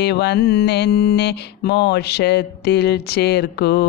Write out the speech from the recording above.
വന്നെന്നെ മോക്ഷത്തിൽ ചേർക്കൂ.